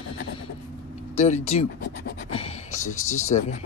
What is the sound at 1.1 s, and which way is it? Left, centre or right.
Speech, centre.